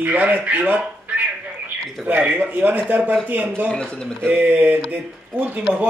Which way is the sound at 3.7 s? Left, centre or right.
Centre.